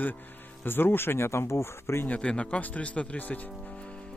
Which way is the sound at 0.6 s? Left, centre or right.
Left.